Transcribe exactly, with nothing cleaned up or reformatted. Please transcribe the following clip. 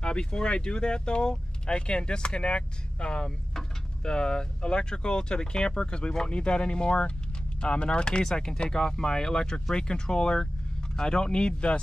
Uh, before I do that though, I can disconnect um, the electrical to the camper because we won't need that anymore. Um, in our case, I can take off my electric brake controller. I don't need the